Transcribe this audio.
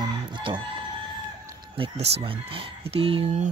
Ito. Like this one. Ito yung